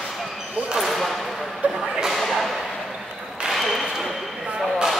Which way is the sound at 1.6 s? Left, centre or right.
Right.